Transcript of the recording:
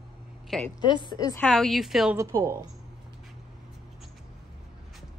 Okay, this is how you fill the pool.